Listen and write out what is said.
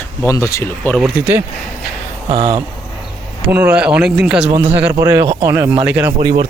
বন্ধ ছিল। পরবর্তীতে পুনরায় অনেক দিন কাজ বন্ধ থাকার পরে মালিকানা পরিবর্তন।